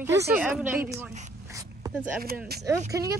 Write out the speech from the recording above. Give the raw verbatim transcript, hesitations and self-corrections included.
This is evidence. Baby one. That's evidence. Oh, can you get